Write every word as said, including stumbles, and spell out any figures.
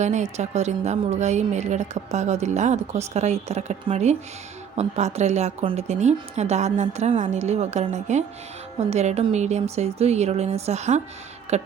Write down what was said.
ಹೆಚ್ಚಾಕೋದ್ರಿಂದ ಮುಳುಗಾಯಿ ಮೇಲ್ಗಡೆ ಕಪ್ಪಾಗೋದಿಲ್ಲ, ಅದಕ್ಕೋಸ್ಕರ ಈ ಥರ ಕಟ್ ಮಾಡಿ ಒಂದು ಪಾತ್ರೆಯಲ್ಲಿ ಹಾಕ್ಕೊಂಡಿದ್ದೀನಿ. ಅದಾದ ನಂತರ ನಾನಿಲ್ಲಿ ಒಗ್ಗರಣೆಗೆ ಒಂದೆರಡು ಮೀಡಿಯಮ್ ಸೈಜ್ದು ಈರುಳ್ಳಿನೂ ಸಹ ಕಟ್.